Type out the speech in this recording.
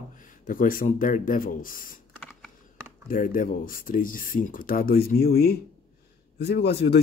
Da coleção Daredevils. Daredevils, 3 de 5, tá? 2000 e... Eu sempre gosto de ver.